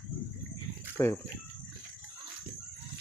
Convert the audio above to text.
போயிரு.